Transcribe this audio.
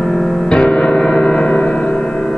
(no speech)